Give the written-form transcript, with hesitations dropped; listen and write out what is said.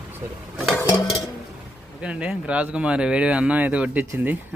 సరే, ఓకేనండి. రాజకుమారి వేడి అన్నం అయితే వడ్డించింది.